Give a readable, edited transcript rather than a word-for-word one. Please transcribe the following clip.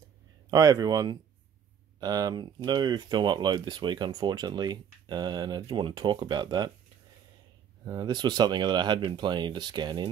Hi everyone. No film upload this week, unfortunately, and I did want to talk about that. This was something that I had been planning to scan in.